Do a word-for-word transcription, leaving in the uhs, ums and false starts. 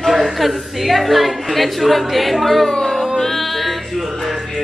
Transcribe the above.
Cause it's see through that you done been through.